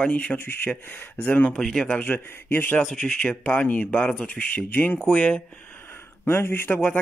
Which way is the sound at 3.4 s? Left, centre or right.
Left.